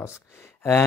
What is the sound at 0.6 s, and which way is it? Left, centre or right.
Gasp, left.